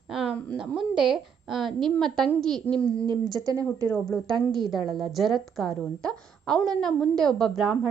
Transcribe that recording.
ಮುಂದೆ ನಿಮ್ಮ ತಂಗಿ, ನಿಮ್ಮ ಜೊತೆನೇ ಹುಟ್ಟಿರೋ ಒಬ್ಬಳು ತಂಗಿ ಇದ್ದಾಳಲ್ಲ ಜರತ್ಕಾರು ಅಂತ, ಅವಳನ್ನು ಮುಂದೆ ಒಬ್ಬ ಬ್ರಾಹ್ಮಣ.